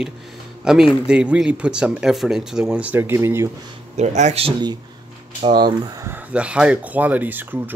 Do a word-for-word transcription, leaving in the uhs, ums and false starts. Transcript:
I mean, they really put some effort into the ones they're giving you. They're actually um, the higher quality screwdriver.